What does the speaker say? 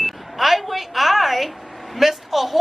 I missed a whole